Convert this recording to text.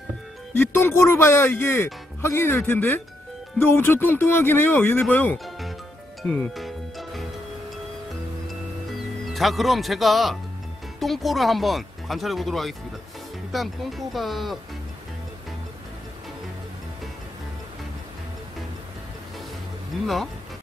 이 똥꼬를 봐야 이게 확인이 될 텐데. 근데 엄청 똥똥하긴 해요. 얘네 봐요. 자, 그럼 제가 똥꼬를 한번 관찰해 보도록 하겠습니다. 일단 똥꼬가 있나?